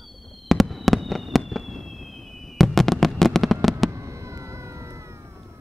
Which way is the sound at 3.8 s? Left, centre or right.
Right.